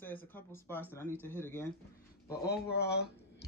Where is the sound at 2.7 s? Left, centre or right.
Left.